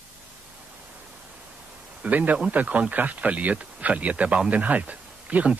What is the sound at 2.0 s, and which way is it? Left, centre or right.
Speech, right.